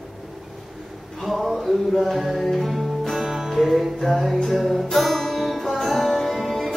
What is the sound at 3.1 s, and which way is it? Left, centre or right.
Music, centre.